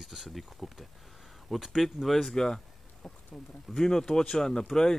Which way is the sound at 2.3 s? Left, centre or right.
Left.